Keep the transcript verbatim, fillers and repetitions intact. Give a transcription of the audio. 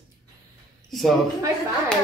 So. High five.